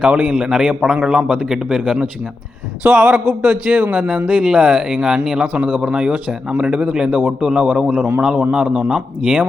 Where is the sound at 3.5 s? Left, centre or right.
Right.